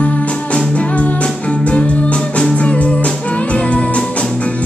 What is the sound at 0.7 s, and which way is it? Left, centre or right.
Music, left.